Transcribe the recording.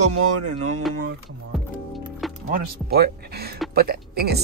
Mode and normal mode, come on. Motorsport. But that thing is